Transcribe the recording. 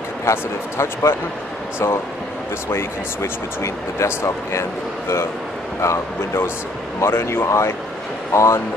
Capacitive touch button, so this way you can switch between the desktop and the Windows Modern UI. On